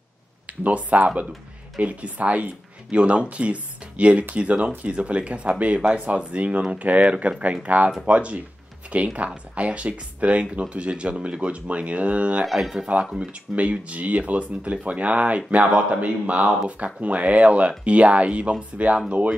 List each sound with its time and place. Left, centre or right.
0.5 s speech: right
12.4 s speech: centre
12.8 s speech: right